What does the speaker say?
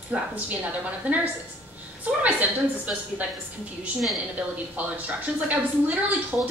Who happens to be another one of the nurses. So one of my symptoms is supposed to be like this confusion and inability to follow instructions. Like I was literally told